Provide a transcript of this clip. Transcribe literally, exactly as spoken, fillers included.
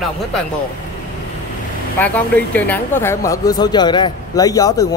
Động hết toàn bộ. Bà con đi trời nắng có thể mở cửa sổ trời ra, lấy gió từ ngoài.